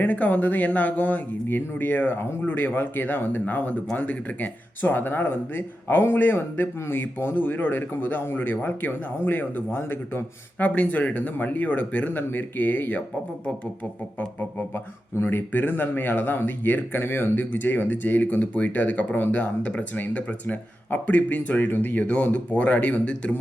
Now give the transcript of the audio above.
ரேணுகா வந்ததும் என்ன ஆகும்? என்னுடைய அவங்களுடைய வாழ்க்கையை தான் வந்து நான் வந்து வாழ்ந்துக்கிட்டு இருக்கேன். ஸோ அதனால் வந்து அவங்களே வந்து இப்போ வந்து உயிரோடு இருக்கும்போது அவங்களுடைய வாழ்க்கையை வந்து அவங்களே வந்து வாழ்ந்துக்கிட்டோம் அப்படின்னு சொல்லிட்டு வந்து மல்லியோட பெருந்தன்மை இருக்கே, எப்பப்பப்பப்பப்பப்பப்பப்பப்பா, உன்னுடைய பெருந்தன்மையால் தான் வந்து ஏற்கனவே வந்து விஜய் வந்து ஜெயிலுக்கு வந்து போயிட்டு அதுக்கப்புறம் வந்து அந்த பிரச்சனை இந்த பிரச்சனை அப்படி இப்படின்னு சொல்லிட்டு வந்து ஏதோ வந்து போராடி வந்து திரும்ப.